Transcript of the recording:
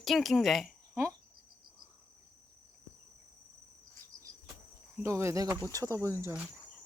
낑낑대? 어? 너 왜 내가 못 쳐다보는 줄 알고.